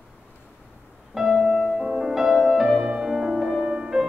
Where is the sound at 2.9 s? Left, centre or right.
Centre.